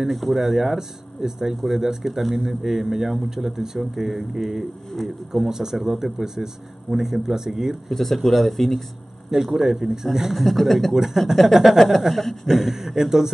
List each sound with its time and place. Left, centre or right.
0.1 s speech: centre
7.9 s speech: centre
9.3 s speech: centre
10.3 s speech: centre
10.9 s speech: centre